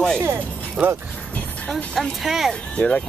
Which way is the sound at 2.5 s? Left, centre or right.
Centre.